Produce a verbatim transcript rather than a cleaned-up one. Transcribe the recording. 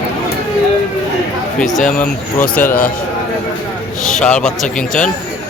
Friesian ক্রসের ষাঁড় বাচ্চা কিনছেন।